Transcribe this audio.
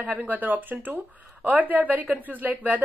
Having other option too, or they are very confused like whether